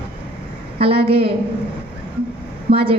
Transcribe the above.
అలాగే మా.